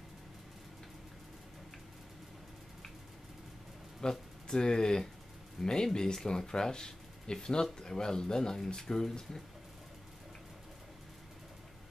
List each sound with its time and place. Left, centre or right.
4.0 s speech: centre